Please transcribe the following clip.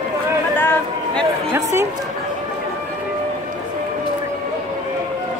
Madame, merci. Merci.